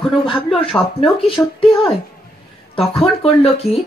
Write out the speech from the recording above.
কখনো ভাবলো স্বপ্নেও কি সত্যি হয়? তখন করলো কি,